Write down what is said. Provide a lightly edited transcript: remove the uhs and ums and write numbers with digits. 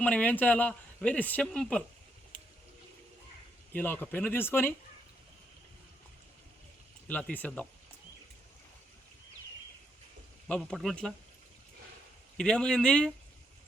మనం ఏం చేయాలా? Very simple. ఇలా ఒక పెన్ను తీసుకొని ఇలా తీసేద్దాం. బాబు పట్టుకుంట్లా. ఇదేమైంది?